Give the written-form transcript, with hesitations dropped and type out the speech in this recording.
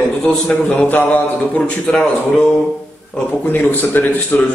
Do toho se nebudu zamotávat, doporučuji to dávat s vodou, pokud někdo chce tedy těsto do